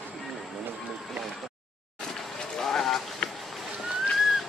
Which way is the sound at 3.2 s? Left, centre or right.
Left.